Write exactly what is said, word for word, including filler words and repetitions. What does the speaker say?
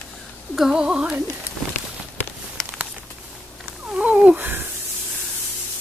God. Oh.